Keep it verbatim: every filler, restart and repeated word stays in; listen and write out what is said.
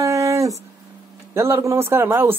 ಎಲ್ಲರಿಗೂ ನಮಸ್ಕಾರ. ನಾವು.